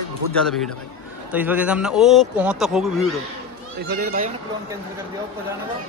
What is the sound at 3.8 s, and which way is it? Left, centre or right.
Speech, right.